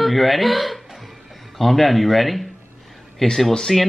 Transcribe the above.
You ready? Calm down. You ready? Okay, so we'll see you